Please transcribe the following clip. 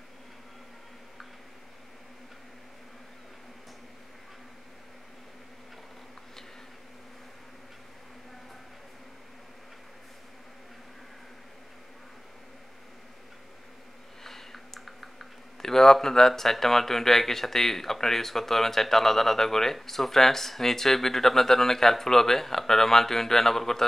এভাবে আপনারা চারটা মাল্টি উইন্ডো একই সাথেই আপনারা ইউজ করতে পারবেন, চারটা আলাদা আলাদা করে। সো ফ্রেন্ডস, নিশ্চয়ই ভিডিওটা আপনাদের অনেক হেল্পফুল হবে। আপনারা multi window enable করতে।